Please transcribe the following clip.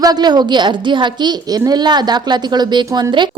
ಇವಾಗಲೇ ಹೋಗಿ ಅರ್ಜಿ ಹಾಕಿ. ಏನೆಲ್ಲ ದಾಖಲಾತಿಗಳು ಬೇಕು ಅಂದ್ರೆ.